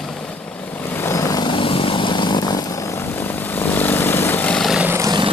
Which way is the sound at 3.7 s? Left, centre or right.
Left.